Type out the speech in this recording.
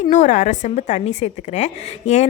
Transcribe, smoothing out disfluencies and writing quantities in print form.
இன்னும் ஒரு அரை செம்பு தண்ணி சேர்த்துக்கிறேன். ஏன்?